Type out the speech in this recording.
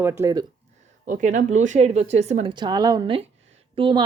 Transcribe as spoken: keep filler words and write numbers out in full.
అవ్వట్లేదు, ఓకేనా? Blue shade వచ్చేసి మనకి చాలా ఉన్నాయి. టూ.